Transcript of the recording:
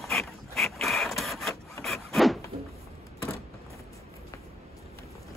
(no speech)